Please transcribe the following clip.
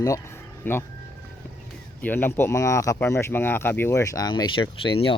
No? Yun lang po mga ka-farmers, mga ka-viewers, ang mai-share ko sa inyo.